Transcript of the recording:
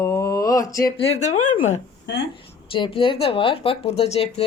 Oo, cepleri de var mı? He? Cepleri de var. Bak burada cepleri.